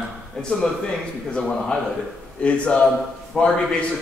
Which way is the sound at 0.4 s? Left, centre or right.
Centre.